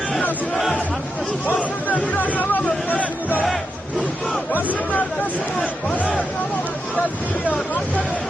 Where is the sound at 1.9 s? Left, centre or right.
Left.